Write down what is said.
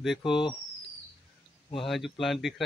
देखो वहाँ जो प्लांट दिख रहा।